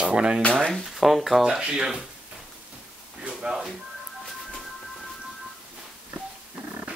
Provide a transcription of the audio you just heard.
$4.99. Phone call. It's actually of real value.